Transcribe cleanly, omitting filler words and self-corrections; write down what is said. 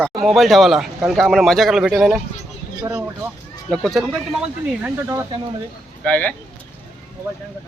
Mobile ठेवायला, कारण का आम्हाला मजा करायला भेटेल नाही ना. नको, चल. काय काय?